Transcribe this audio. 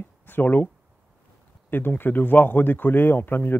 sur l'eau et donc de voir redécoller en plein milieu.